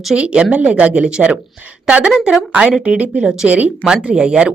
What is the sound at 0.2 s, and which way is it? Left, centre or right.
Speech, right.